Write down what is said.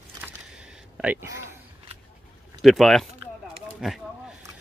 Đấy. Tuyệt vời không? Này.